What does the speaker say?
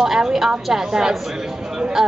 Every object that's